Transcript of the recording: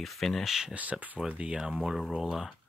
Finish, except for the Motorola.